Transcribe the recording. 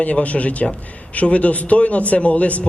Ваше життя, щоб ви достойно це могли.